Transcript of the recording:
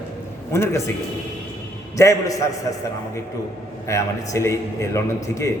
ওনার কাছে গেল, যাই বলে, sir sir sir, আমাকে একটু আমার ছেলে লন্ডন থেকে।